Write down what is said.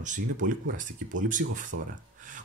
Είναι πολύ κουραστική, πολύ ψυχοφθόρα.